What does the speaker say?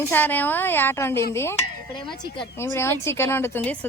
సారేమో యాట వండింది, ఇప్పుడేమో చికెన్. ఇప్పుడేమో చికెన్ వండుతుంది.